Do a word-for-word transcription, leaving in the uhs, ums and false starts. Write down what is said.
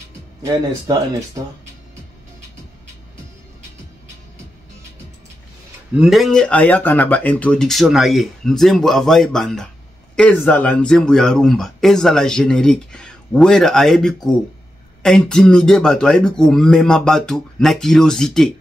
Un instant, un instant. Ndenge ayaka na ba introduction na ye, nzembo ava ebanda, ezala nzembo ya rumba, ezala générique, Wera ayebi ko intimider bato, ayebi komema bato na curiosité.